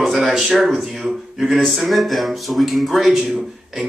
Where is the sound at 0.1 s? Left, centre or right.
Centre.